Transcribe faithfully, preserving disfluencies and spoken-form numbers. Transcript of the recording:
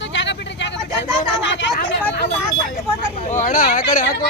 ಜಾಗ ಬಿಡ್ರಿ, ಜಾಗ ಬಿಡ್ರಿ. ಅಣ್ಣ, ಆ ಕಡೆ ಹಾಕು.